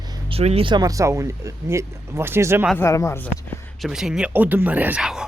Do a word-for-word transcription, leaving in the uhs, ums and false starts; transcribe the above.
Żeby nie zamarzało, nie, nie, właśnie, że ma zamarzać, żeby się nie odmrażało.